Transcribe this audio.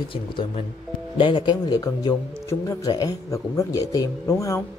Thuyết trình của tụi mình. Đây là các nguyên liệu cần dùng, chúng rất rẻ và cũng rất dễ tìm, đúng không?